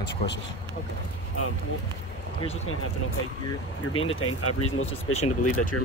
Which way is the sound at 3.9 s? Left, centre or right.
Left.